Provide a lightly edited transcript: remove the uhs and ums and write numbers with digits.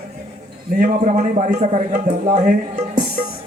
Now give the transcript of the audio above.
नियमाप्रमाणे बारीचा कार्यक्रम झाला आहे.